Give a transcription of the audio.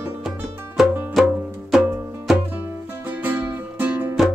(no speech)